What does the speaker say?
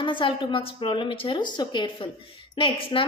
చాలా 2 marks problem ఇచ్చారు, so careful. Next.